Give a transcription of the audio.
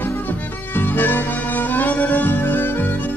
(no speech)